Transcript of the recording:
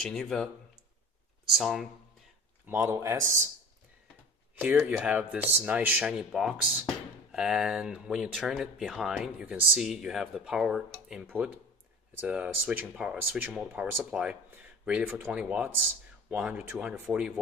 Genevasun Model S. Here you have this nice shiny box, and when you turn it behind, you can see you have the power input. It's a switching mode power supply, rated for 20 watts, 100 240